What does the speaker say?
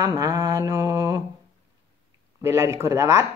Mano. Ve la ricordavate?